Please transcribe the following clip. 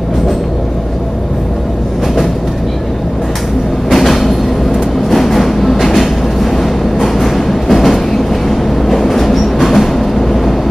(no speech)